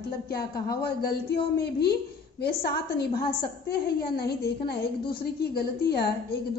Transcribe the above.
मतलब क्या कहा हुआ है, गलतियों में भी वे साथ निभा सकते हैं या नहीं देखना है। एक दूसरे की गलतियां एक।